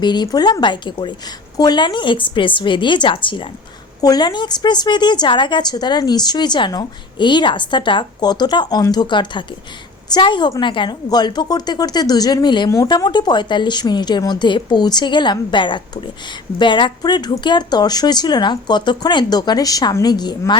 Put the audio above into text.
বেরিয়ে পড়লাম বাইকে করে। কল্যাণী এক্সপ্রেসওয়ে দিয়ে যাচ্ছিলাম। কল্যাণী এক্সপ্রেসওয়ে দিয়ে যারা গেছো তারা নিশ্চয়ই জানো এই রাস্তাটা কতটা অন্ধকার থাকে। যাই হোক না কেন, গল্প করতে করতে দুজন মিলে মোটামুটি 45 মিনিটের মধ্যে পৌঁছে গেলাম ব্যারাকপুরে। ব্যারাকপুরে ঢুকে আর তর্স হয়েছিল না কতক্ষণে দোকানের সামনে গিয়ে।